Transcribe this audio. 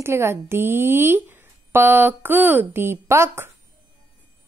निकलेगा? दीपक, दीपक।